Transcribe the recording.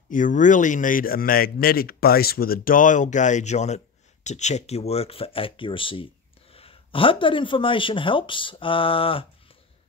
You really need a magnetic base with a dial gauge on it to check your work for accuracy. I hope that information helps.